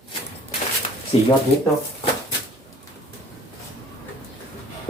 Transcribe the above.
สียอดฮิตเนาะ